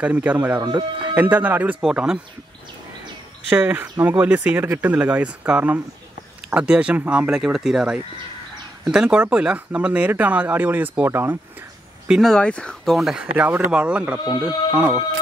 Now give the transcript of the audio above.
മിക്കവാറും വരാറുണ്ട്. എന്തായാലും നല്ല അടിപൊളി സ്പോട്ടാണ്. പക്ഷേ നമുക്ക് വലിയ സീനറി കിട്ടുന്നില്ല ഗായ്സ്, കാരണം അത്യാവശ്യം ആമ്പലൊക്കെ ഇവിടെ തീരാറായി. എന്തായാലും കുഴപ്പമില്ല, നമ്മൾ നേരിട്ട് കാണാൻ അടിപൊളി സ്പോട്ടാണ്. പിന്നെ ഗായ്സ് തോണ്ടേ രാവിലെ ഒരു വള്ളം കിടപ്പുണ്ട്, കാണാമോ?